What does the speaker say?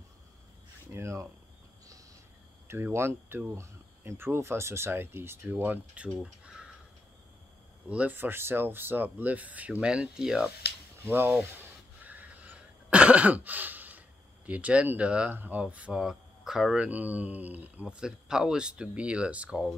You know, do we want to improve our societies? Do we want to lift ourselves up, lift humanity up? Well, the agenda of our current, of the powers to be, let's call